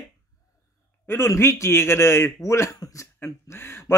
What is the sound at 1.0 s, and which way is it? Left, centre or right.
Speech, left.